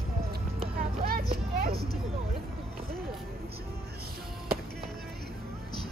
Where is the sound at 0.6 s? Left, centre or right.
Right.